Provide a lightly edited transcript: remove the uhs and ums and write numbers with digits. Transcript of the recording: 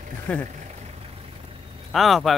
Vamos para